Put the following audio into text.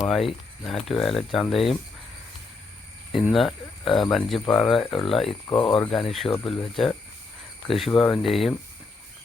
നാറ്റുവേലച്ചന്തയും ഇന്ന് വഞ്ചിപ്പാറ ഉള്ള eco organic ഷോപ്പിൽ വെച്ച് കൃഷിഭവന്റെയും.